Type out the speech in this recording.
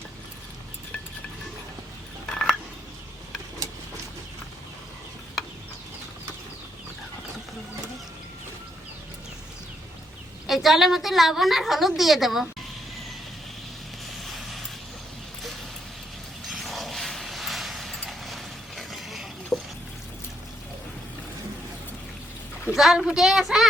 এই জলের মধ্যে লবণ আর হলুদ দিয়ে দেবো। জল ফুটে গেছে।